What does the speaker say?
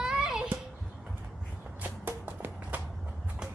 ย